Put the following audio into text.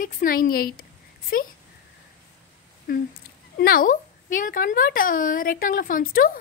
698. See? Now we will convert rectangular forms to